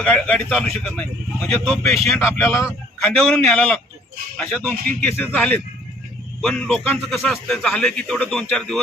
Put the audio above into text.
गाडी चालू शकत नाही, म्हणजे तो पेशंट आपल्याला खांद्यावरून न्यायला लागतो. अशा 2-3 केसेस झालेत. पण लोकांचं कसं असतं, झालं की तेवढं 2-4 दिवस.